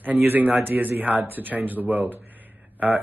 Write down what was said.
and using the ideas he had to change the world.